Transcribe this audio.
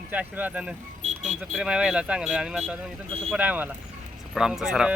तुमच्या आशीर्वादानं, तुमचं प्रेम आहे व्हायला चांगलं आणि महत्वाचं म्हणजे तुमचा सपोर्ट आहे आम्हाला. सपोर्ट आमचा सर.